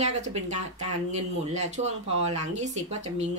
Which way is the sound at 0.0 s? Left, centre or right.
Centre.